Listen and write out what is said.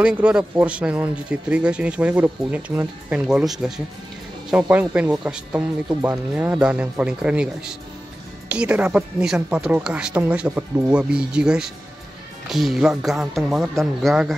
Yang kedua ada Porsche 911 GT3 guys. Ini sebenarnya gue udah punya, cuma nanti pengen gue halus guys ya. Sama paling gue pengen gue custom itu bannya. Dan yang paling keren nih guys, kita dapat Nissan Patrol custom guys, dapat 2 biji guys. Gila, ganteng banget dan gagah.